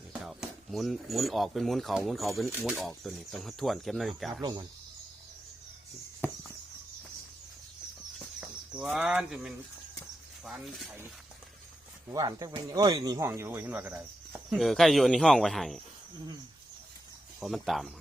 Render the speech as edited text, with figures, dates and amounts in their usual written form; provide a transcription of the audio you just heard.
นี่ครับหมุนหมุนออกเป็นหมุนเข่าหมุนเข่าเป็นหมุนออกตัวนี้ต้องทวนเข็มนาฬิกา ครับลงมัน ตัวจะเป็น ฟันไถ ว่านจักเป็นโอ้ยนี่ห้องอยู่เว้ยเห็นว่าก็ได้ เออใครอยู่อันนี้ห้องไว้ให้ เพราะมันตาม